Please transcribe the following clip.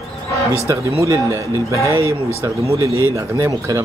بيستخدموه للبهايم وبيستخدموه للايه، الاغنام والكلام.